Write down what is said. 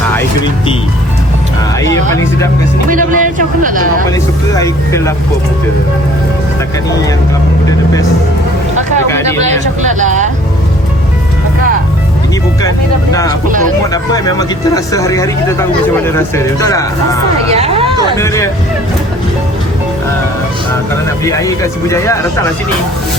Air green tea. Air yang paling sedap kat sini. Umi dah beli air coklat lah. Orang paling suka air kelapa muda. Setakat ni yang kelapa muda the best. Dekat adik Kakak, Umi dah beli air ni lah. Coklat lah. Kakak. Ini bukan nak apa promote apa, memang kita rasa hari-hari kita tahu macam mana rasa dia. Betul tak? Rasa ya. Tu owner dia. Kalau nak beli air kat Sibu Jaya, datanglah sini.